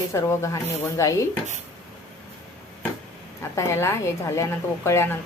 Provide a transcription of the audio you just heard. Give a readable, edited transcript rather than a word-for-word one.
सर्व घाण निघून जाईल. आता ह्याला हे झाल्यानंतर, उकळल्यानंतर.